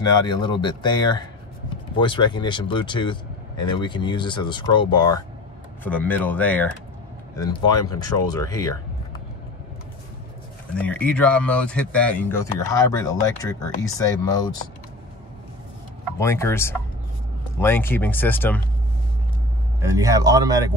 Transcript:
A little bit there, voice recognition, Bluetooth, and then we can use this as a scroll bar for the middle there, and then volume controls are here. And then your eDrive modes, hit that, and you can go through your hybrid, electric, or eSave modes, blinkers, lane keeping system, and then you have automatic.